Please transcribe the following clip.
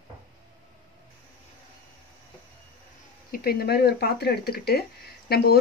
இப்போ இந்த மாதிரி ஒரு பாத்திரம் எடுத்துக்கிட்டு நம்ம ஒரு